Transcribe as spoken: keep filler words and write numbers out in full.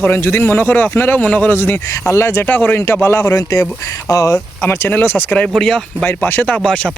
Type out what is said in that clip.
করেন। যদি মনে করো, আপনারাও মনে করো, যদি আল্লাহ যেটা করেন এটা বালা করেন, তে আহ, আমার চ্যানেলও সাবস্ক্রাইব করিয়া বাইর পাশে থাকবা।